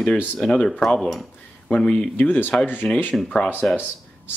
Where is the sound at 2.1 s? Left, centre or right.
Left.